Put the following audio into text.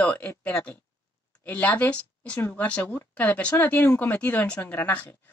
Espérate. ¿El Hades es un lugar seguro? Cada persona tiene un cometido en su engranaje.